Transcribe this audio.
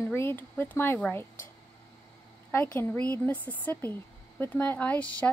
Read with my right. I can read Mississippi with my eyes shut.